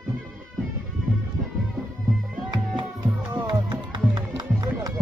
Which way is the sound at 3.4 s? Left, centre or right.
Right.